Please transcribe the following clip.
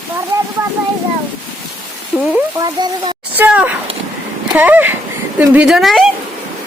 হ্যাঁ, তুমি ভিজো নাই?